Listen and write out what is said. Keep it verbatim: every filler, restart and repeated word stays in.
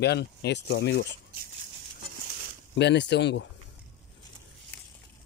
Vean esto, amigos. Vean este hongo.